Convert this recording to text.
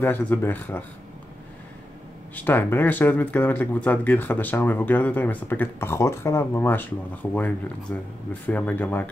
יודע שזה בהכרח. 2. ברגע שעז מתקדמת לקבוצת גיל חדשה ומבוגרת יותר, היא מספקת פחות חלב? ממש לא, אנחנו רואים את זה לפי המגמה.